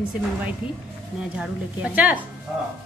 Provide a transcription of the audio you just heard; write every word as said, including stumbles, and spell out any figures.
से मंगवाई थी, नया झाड़ू लेके आए। पचास।